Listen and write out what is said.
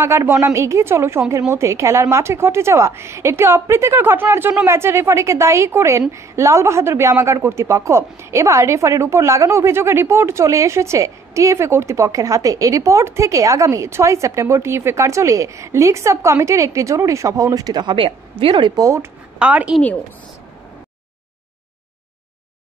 ব্যায়ামাগার বনাম এগিয়ে চলো সংঘের মধ্যে খেলার মাঠে ঘটে যাওয়া একটি অপ্রীতিকর ঘটনার জন্য ম্যাচের রেফারিকে দায়ী করেন লাল বাহাদুর ব্যায়ামাগার কর্তৃপক্ষ। এবার রেফারির উপর লাগানো অভিযোগের রিপোর্ট চলে এসেছে টিএফএ কর্তৃপক্ষের হাতে। এই রিপোর্ট থেকে আগামী 6 সেপ্টেম্বর টিএফএ কার্যালয়ে লিগ সাব কমিটির একটি জরুরি সভা অনুষ্ঠিত হবে। Bureau report, RE news.